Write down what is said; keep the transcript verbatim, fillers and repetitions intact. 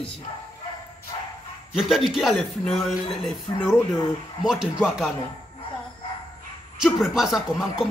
Ici. Je te dis qu'il y a les funérailles, les funérailles de Morten Djouaka, non? Tu prépares ça comment? Comme